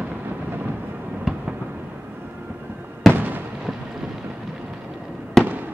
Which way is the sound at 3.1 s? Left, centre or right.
Right.